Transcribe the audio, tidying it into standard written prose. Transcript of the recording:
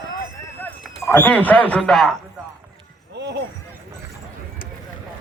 अतिशय सुंदर.